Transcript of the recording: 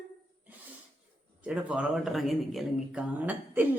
ചേട്ടാ പുറകോട്ടിറങ്ങി നിൽക്കല്ലെങ്കിൽ കാണത്തില്ല.